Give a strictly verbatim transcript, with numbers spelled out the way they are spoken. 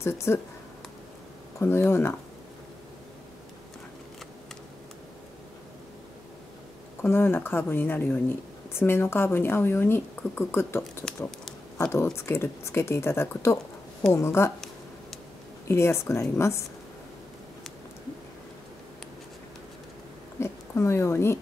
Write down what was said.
つつ、このようなこのようなカーブになるように、爪のカーブに合うようにクククッとちょっと跡をつけるつけていただくとフォームが入れやすくなります。で、このように。